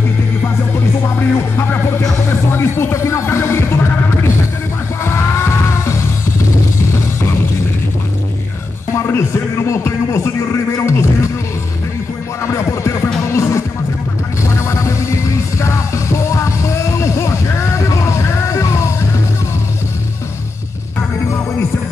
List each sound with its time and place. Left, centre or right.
1.0 s music: left
5.0 s music: left
8.9 s music: left
12.4 s music: left